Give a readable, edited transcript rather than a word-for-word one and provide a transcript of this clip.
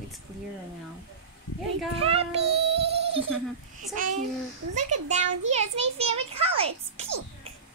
It's clearer now. Here you go. Happy. So cute. Look at down here. It's my favorite color. It's pink.